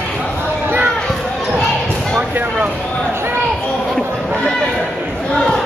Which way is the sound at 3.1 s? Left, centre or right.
Right.